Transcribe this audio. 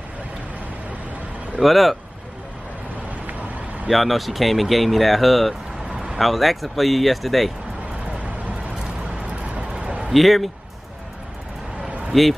What up? Y'all know she came and gave me that hug. I was asking for you yesterday. You hear me? You ain't